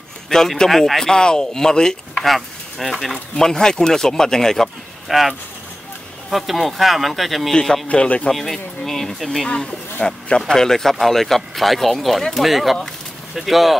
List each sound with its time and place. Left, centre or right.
0.3 s speech: centre
2.2 s speech: centre
3.3 s speech: centre
5.0 s speech: centre
6.3 s speech: centre
7.9 s speech: left
8.3 s speech: centre
10.0 s a man's voice: centre
12.4 s speech: centre